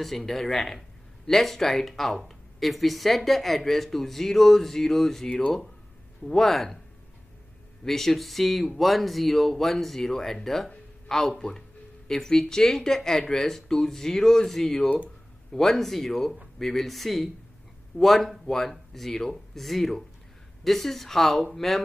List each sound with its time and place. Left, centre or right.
0.0 s speech: centre
7.8 s speech: centre